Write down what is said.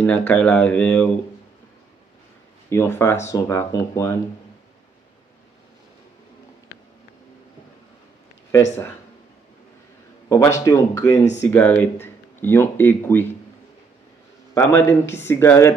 Nan kay la avè w yon fason pa konprann. Fè sa. W ap achte yon grenn sigarèt, yon egwi. Pa mande m ki sigarèt.